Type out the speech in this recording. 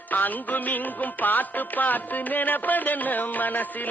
அங்கும் இங்கும் பார்த்து பார்த்து நினைப்பதென்ன மனசில்.